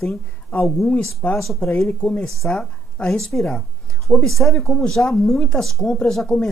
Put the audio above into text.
Tem algum espaço para ele começar a respirar. Observe como já muitas compras já começaram.